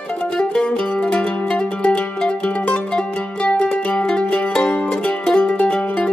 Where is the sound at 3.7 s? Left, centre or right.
Left.